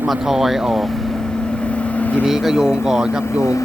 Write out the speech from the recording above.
มาทอยออก ทีนี้ก็โยงก่อนครับโยง